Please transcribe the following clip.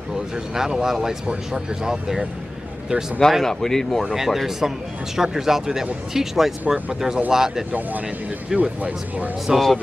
There's not a lot of Litesport instructors out there. There's some not enough. We need more, no question. And there's some instructors out there that will teach Litesport, but there's a lot that don't want anything to do with Litesport. So